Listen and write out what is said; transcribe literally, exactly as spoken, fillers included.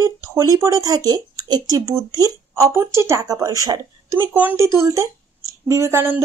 থলি পড়ে থাকে, একটি বুদ্ধির, অপরটি টাকা পয়সার, তুমি কোনটি তুলতে? বিবেকানন্দ।